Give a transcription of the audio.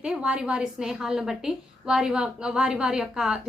వారి వారి స్నేహాలను బట్టి, వారి వారి వారి యొక్క.